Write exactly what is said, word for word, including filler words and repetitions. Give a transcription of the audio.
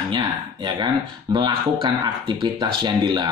Ya kan, melakukan aktivitas yang dilarang.